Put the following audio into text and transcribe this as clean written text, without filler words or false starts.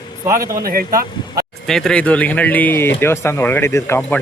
ಸ್ವಾಗತವನ್ನು ಹೇಳ್ತಾ. ಸ್ನೇಹಿತರೆ, ಇದು ಲಿಂಗನಹಳ್ಳಿ ದೇವಸ್ಥಾನದ ಒಳಗಡೆ ಇದ್ದಿದ್ದು ಕಾಂಪೌಂಡ್.